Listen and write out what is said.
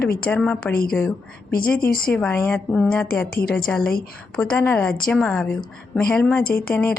વિચારમાં પડી ગયો. બીજે દિવસે વાણિયાના ત્યાંથી રજા લઈ પોતાના રાજ્યમાં આવ્યો. મહેલમાં જઈ તેને.